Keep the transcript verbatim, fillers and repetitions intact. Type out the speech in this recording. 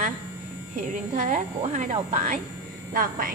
Hiệu điện thế của hai đầu tải là khoảng.